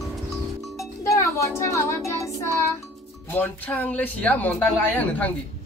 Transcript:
Dara Monthang lama biyangsa. Monthang le siya, Montang le ayang no thang di.